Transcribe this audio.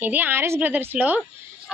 ఇది ఆర్ఎస్ బ్రదర్స్లో.